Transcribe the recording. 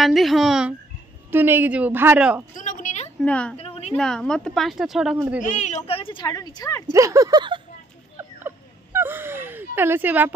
କାନ୍ଦି। ହଁ, ତୁ ନେଇକି ଯିବୁ ଭାର। ତୁ ନବୁନି ନା? ନା। ତୁ ନବୁନି? ନା, ମତେ 5ଟା 6ଟା ଖଣ୍ଡେ ଦେଇଦେବୁ। ଏଇ ଲଙ୍କା ଗଛ ଛାଡୁନି, ଛାଡ। ତାହେଲେ ସେ ବାପା।